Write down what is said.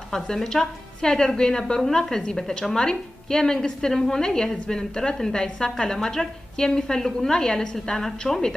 ዘመቻ ሲያደርጉ የነበሩና ከዚህ በተጨማሪም የመንግስትንም ሆነ የሕዝብንም ጥረት እንዳይሳካ ለማድረግ የሚፈልጉና ያለስልጣናቸውም።